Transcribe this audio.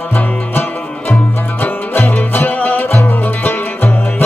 (no speech)